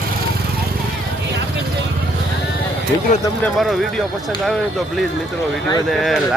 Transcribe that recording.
મિત્રો, તમને મારો વિડીયો પસંદ આવે ને તો પ્લીઝ મિત્રો, વિડીયોને.